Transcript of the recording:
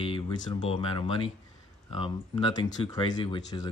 A reasonable amount of money. Nothing too crazy, which is a